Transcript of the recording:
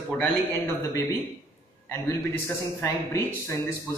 Podalic end of the baby, and we'll be discussing frank breech. So in this position,